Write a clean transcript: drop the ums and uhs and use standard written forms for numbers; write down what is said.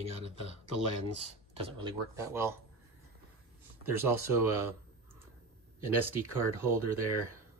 Out of the lens. Doesn't really work that well. There's also an SD card holder there.